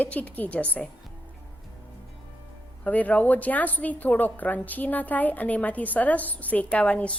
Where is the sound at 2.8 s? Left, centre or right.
Left.